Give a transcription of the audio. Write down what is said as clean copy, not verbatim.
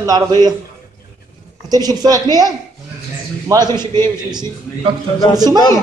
العربية هتمشي بسرعة 100؟ امال هتمشي بايه؟ مش 50؟ 500.